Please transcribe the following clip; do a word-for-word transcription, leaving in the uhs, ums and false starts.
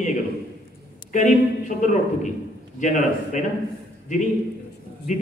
নিয়ে গেল। কারিম শব্দের অর্থ কি? জেনারাস, তাই না? যিনি।